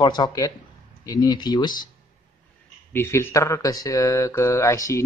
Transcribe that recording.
Volt socket, ini fuse, difilter ke IC.